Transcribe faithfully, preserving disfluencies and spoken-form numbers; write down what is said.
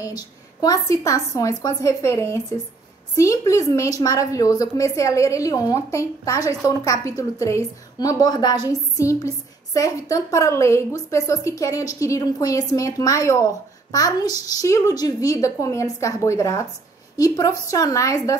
Com as citações, com as referências. Simplesmente maravilhoso. Eu comecei a ler ele ontem, tá? Já estou no capítulo três. Uma abordagem simples, serve tanto para leigos, pessoas que querem adquirir um conhecimento maior para um estilo de vida com menos carboidratos, e profissionais da